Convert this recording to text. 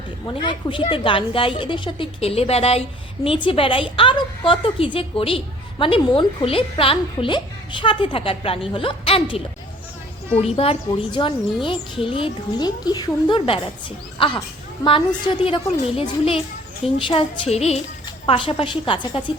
মনে হয় খুশিতে গান গাই, এদের সাথে খেলে বেড়াই, নেচে বেড়াই, আরও কত কি যে করি। মানে মন খুলে প্রাণ খুলে সাথে থাকার প্রাণী হলো অ্যান্টিলোপ। পরিবার পরিজন নিয়ে খেলে ধুলে কি সুন্দর বেড়াচ্ছে। আহা, মানুষ যদি এরকম মিলে ঝুলে হিংসা ছেড়ে পাশাপাশি কাছাকাছি।